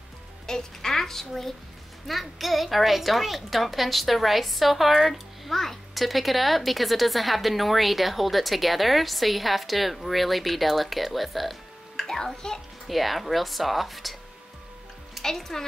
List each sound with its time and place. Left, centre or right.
0.5 s a woman's voice: centre
12.0 s a child's voice: centre
12.8 s a woman's voice: centre
15.2 s a woman's voice: centre